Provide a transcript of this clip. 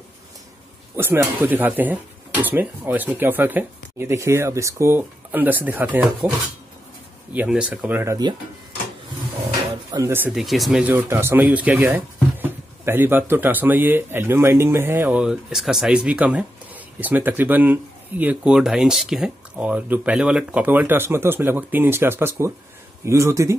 उसमें आपको दिखाते हैं इसमें और इसमें क्या फ़र्क है। ये देखिए, अब इसको अंदर से दिखाते हैं आपको। ये हमने इसका कवर हटा दिया और अंदर से देखिए इसमें जो ट्रांसफार्मर यूज़ किया गया है, पहली बात तो ट्रांसफार्मर ये एल्यूमिनियम वाइंडिंग में है और इसका साइज़ भी कम है। इसमें तकरीबन ये कोर 2.5 इंच की है और जो पहले वाला कॉपर वाला ट्रांसफार्मर था उसमें लगभग 3 इंच के आसपास कोर यूज़ होती थी।